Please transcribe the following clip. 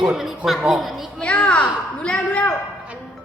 คนมอง อันนี้ ย่ารู้แล้วรู้แล้ว อัน